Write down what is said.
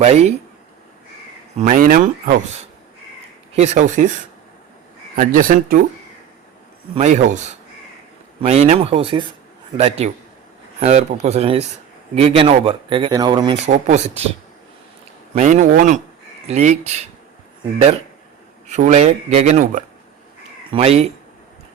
Bei meinem Haus. His house is adjacent to my house. Meinem Haus is dative. Another preposition is gegenüber. Gegenüber means opposite. Meine Wohnung liegt der Schule gegenüber. My